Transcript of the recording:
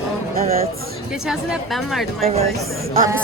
Evet. Geçen sene hep ben verdim arkadaşlar. Aa, bu